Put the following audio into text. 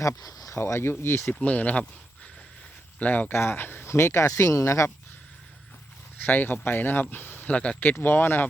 ครับ เขาอายุ 20 มือนะครับ แล้วก็เมกาซิ่งนะครับ ใส่เข้าไปนะครับ แล้วก็เกตวอลนะครับ